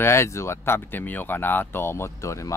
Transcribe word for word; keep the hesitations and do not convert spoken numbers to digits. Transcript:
りあえずは食べてみようかなと思っております。